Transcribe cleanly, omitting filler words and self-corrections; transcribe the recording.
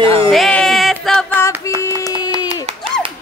¡Eso, papi!